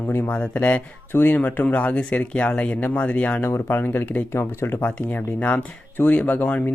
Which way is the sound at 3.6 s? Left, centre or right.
Left.